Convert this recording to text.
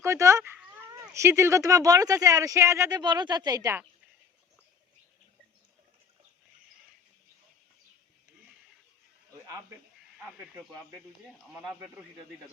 কই তো শিথিল গো তোমার বড় চাচা, আর সে আজাদে বড় চাচা এটা। ওই আপডেট আপডেট হইছে আমার আপডেট রসিটা দিটা।